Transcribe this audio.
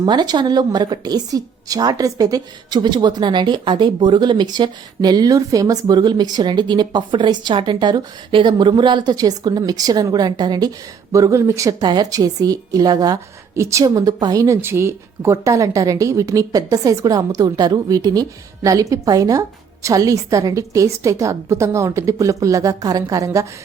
మన ఛానల్లో మరొక tasty chat recipe అయితే చూపించబోతున్నానండి. అదే బొరుగుల మిక్చర్, నెల్లూరు ఫేమస్ బొరుగుల మిక్చర్ అండి. దీన్ని puffed rice chat అంటారు, లేదా మురుమురాలతో చేసుకున్న మిక్చర్ అని కూడా అంటారండి. బొరుగుల మిక్చర్ తయారు చేసి ఇలాగా ఇచ్చే ముందు పైనుంచి గొట్టాలంటారండి. వీటిని పెద్ద సైజు కూడా అమ్ముతూ ఉంటారు. వీటిని నలిపి పైన చల్లి ఇస్తారండి. టేస్ట్ అయితే అద్భుతంగా ఉంటుంది. పుల్ల పుల్లగా, కారం కారంగా.